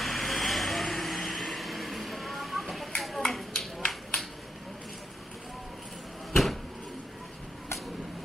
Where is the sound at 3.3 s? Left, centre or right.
Centre.